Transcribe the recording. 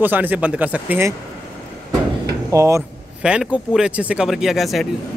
आसानी से बंद कर सकते हैं। और फैन को पूरे अच्छे से कवर किया गया साइड।